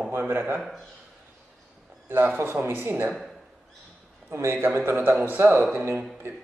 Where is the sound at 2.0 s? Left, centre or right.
Right.